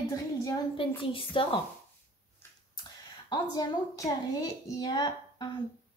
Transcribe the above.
Drill Diamond Painting Store. En diamant carré, il y a un